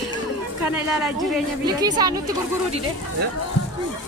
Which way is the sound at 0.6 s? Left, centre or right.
Centre.